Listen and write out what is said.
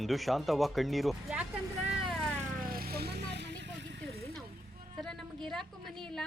ಎಂದು ಶಾಂತವ್ವ ಕಣ್ಣೀರು. ಯಾಕಂದ್ರ ಸೋಮಣ್ಣವ್ರ ಮನೆಗೆ ಹೋಗಿದ್ದೀವಿ ರೀ ನಾವು. ಸರ, ನಮ್ಗೆ ಇರಾಕು ಮನಿ ಇಲ್ಲ.